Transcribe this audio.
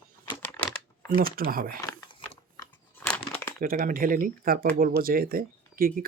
নষ্ট না হবে। তো এটাকে আমি ঢেলে নিই, তারপর বলবো যে এতে কী কী।